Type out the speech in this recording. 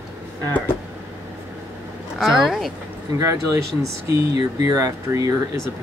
All right. All right. Congratulations, Ski. Your beer after year is